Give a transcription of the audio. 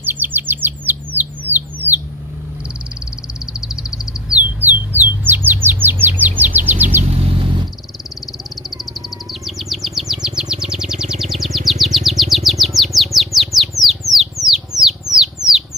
(no speech)